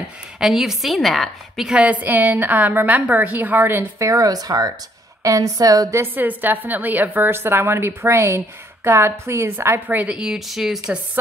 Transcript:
And you've seen that because in, remember, he hardened Pharaoh's heart. And so this is definitely a verse that I want to be praying. God, please, I pray that you choose to